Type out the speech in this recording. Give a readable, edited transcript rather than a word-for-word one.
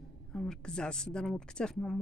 مركزه على الصدر والكتاف. ما.